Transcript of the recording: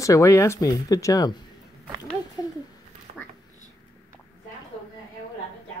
Sir, why you ask me? Good job. Wait till you watch.